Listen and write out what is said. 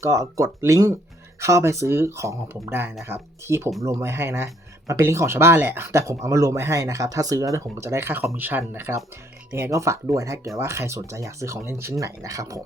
ก็กดลิงก์เข้าไปซื้อของของผมได้นะครับ ที่ผมรวมไว้ให้นะ มันเป็นลิงก์ของชาวบ้านแหละ แต่ผมเอามารวมไว้ให้นะครับ ถ้าซื้อแล้วผมก็จะได้ค่าคอมมิชชั่นนะครับ ยังไงก็ฝากด้วยถ้าเกิดว่าใครสนใจอยากซื้อของเล่นชิ้นไหนนะครับผม